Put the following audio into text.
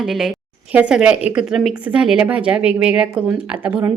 झालेल्या आहेत. ह्या सगळ्या एकत्र मिक्स झालेल्या भाज्या वेगवेगळ्या करून आता भरून.